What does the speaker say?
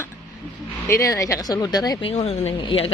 Di na siya kasulod dere, mingon na iya.